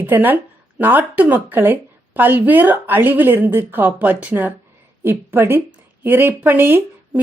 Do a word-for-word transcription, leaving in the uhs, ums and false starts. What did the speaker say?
இதனால் நாட்டு மக்களை பல்வேறு அழிவிலிருந்து காப்பாற்றினார். இப்படி இறைப்பணியை.